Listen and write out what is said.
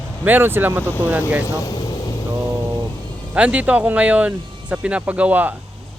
Meron silang matutunan, guys, no? So, andito ako ngayon sa pinapagawa.